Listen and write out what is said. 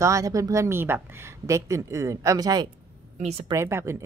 ก็ถ้าเพื่อนๆมีแบบ deck อื่นๆ เออไม่ใช่ มี spread แบบอื่น